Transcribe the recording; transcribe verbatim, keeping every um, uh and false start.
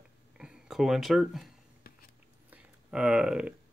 Cool insert. Uh,